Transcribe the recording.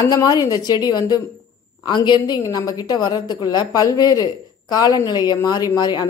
அந்த மாதிரி இந்த செடி வந்து அங்கேருந்து இங்கே நம்ம கிட்ட வர்றதுக்குள்ள பல்வேறு காலநிலையை மாறி மாறி அந்த